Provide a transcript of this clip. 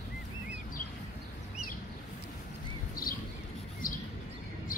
(no speech)